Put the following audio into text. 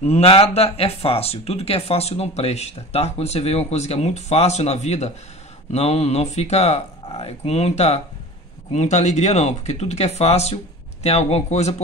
Nada é fácil. Tudo que é fácil não presta, tá? Quando você vê uma coisa que é muito fácil na vida, não fica com muita alegria não, porque tudo que é fácil tem alguma coisa por